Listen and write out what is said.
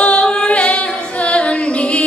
Forever.